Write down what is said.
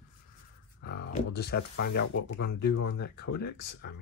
We'll just have to find out what we're going to do on that codex. I